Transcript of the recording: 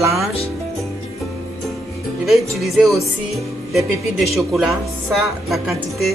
Blanche. Je vais utiliser aussi des pépites de chocolat. Ça, la quantité,